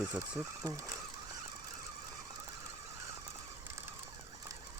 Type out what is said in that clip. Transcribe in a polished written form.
Зацеп був.